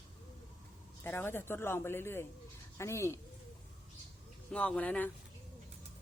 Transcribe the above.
แต่เราก็จะทดลองไปเรื่อยๆ อันนี้ งอกมาแล้วนะ